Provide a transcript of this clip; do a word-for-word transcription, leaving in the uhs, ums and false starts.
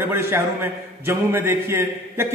बड़े शहरों में, जम्मू में देखिए या।